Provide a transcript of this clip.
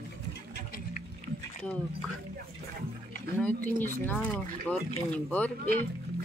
Так, ну это не знаю, Барби, не Барби.